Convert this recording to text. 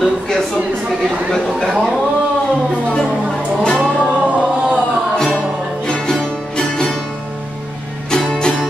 Que é essa música que a gente vai tocar aqui.